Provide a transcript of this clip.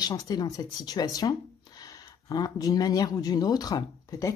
Méchanceté dans cette situation, hein, d'une manière ou d'une autre. Peut-être.